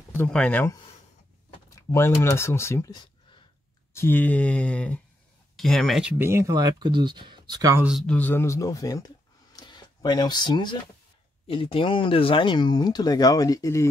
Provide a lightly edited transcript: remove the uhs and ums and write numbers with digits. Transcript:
Do painel, uma iluminação simples, que remete bem àquela época dos carros dos anos 90. Painel cinza. Ele tem um design muito legal, ele